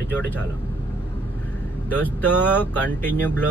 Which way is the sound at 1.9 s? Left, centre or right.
Centre.